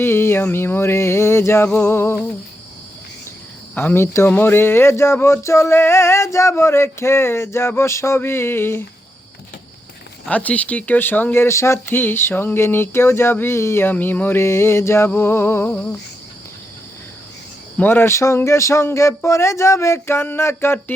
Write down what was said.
আমি মরে যাব। আমি তো মরে যাব, চলে যাব, রেখে যাব সবই। আছিস কি কেউ সঙ্গের সাথী, সঙ্গে নি কেউ যাবি, আমি মরে যাব। মরার সঙ্গে সঙ্গে পড়ে যাবে কান্নাকাটি।